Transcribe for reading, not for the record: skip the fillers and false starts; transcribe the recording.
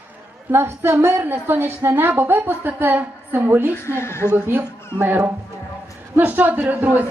На це мирне сонячне небо випустити символічних голубів миру. Ну що, друзі?